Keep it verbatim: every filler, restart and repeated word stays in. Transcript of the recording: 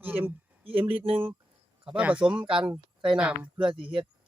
E M E M ลิตรหนึ่งเข้ามา จ้ะ ผสมกันใส่น้ำเพื่อสิเฮ็ด